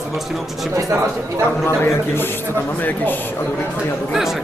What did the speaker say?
Zobaczcie, nauczyć się podstaw. Mamy jakieś, co tam mamy jakieś Aduriki, nie Aduriki? Też.